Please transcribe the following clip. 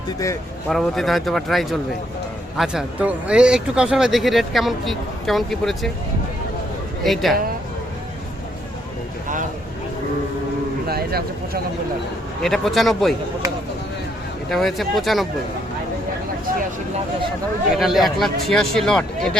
পরবর্তীতে হয়তো বা ট্রাই চলবে। আচ্ছা, তো একটু কাউসার ভাই দেখি রেট কেমন কি পড়েছে এইটা। না, এটা হচ্ছে 95 লাখ। এটা 95, এটা হয়েছে 95। 1,86,000 এটা 1,86,000 লট এটা।